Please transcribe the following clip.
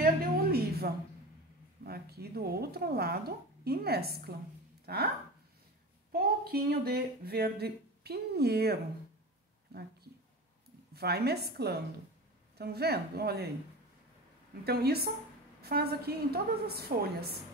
Verde oliva aqui do outro lado e mescla, tá? Pouquinho de verde pinheiro aqui. Vai mesclando. Estão vendo? Olha aí. Então, isso faz aqui em todas as folhas.